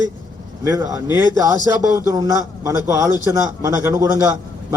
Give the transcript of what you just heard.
నేనైతే ఆశాభావంతో ఉన్నా మనకు ఆలోచన మనకు అనుగుణంగా.